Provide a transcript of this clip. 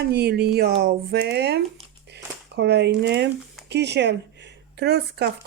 Waniliowy. Kolejny. Kisiel truskawkowy.